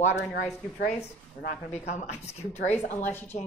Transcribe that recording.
Water in your ice cube trays, they're not going to become ice cube trays unless you change.